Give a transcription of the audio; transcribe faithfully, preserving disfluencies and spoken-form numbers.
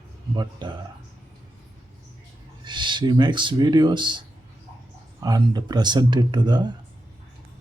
But uh, she makes videos and present it to the.